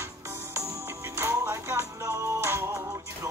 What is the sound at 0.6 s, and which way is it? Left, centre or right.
Music, right.